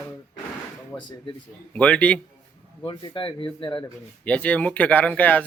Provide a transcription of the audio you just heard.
125, 150. गोल्टी? गोल्टी काय घेत नाही राहिले कोणी. याचे मुख्य कारण काय आज?